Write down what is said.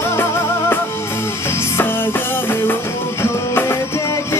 定めを超えて。